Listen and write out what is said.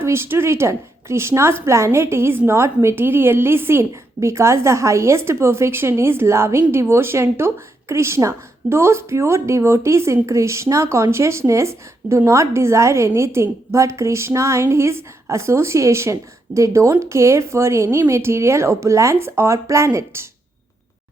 Wish to return. Krishna's planet is not materially seen because the highest perfection is loving devotion to Krishna. Those pure devotees in Krishna consciousness do not desire anything but Krishna and his association. They don't care for any material opulence or planet.